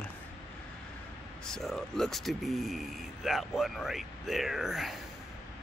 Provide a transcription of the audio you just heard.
So it looks to be that one right there.